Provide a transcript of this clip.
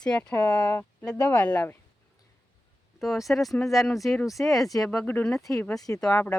શેઠ એટલે દવા લાવે. તો સરસ મજાનું જીરું છે, જે બગડ્યું નથી. પછી તો આપણા.